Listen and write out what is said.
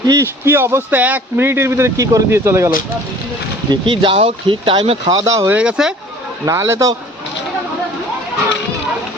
কি কি অবস্থা, এক মিনিটের ভিতরে কি করে দিয়ে চলে গেল। দেখি যা হোক ঠিক টাইমে খাওয়া দাওয়া হয়ে গেছে, নাহলে তো।